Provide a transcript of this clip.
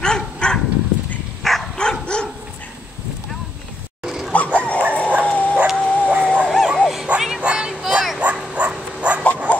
He can barely bark.